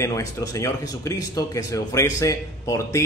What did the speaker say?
De nuestro Señor Jesucristo, que se ofrece por ti.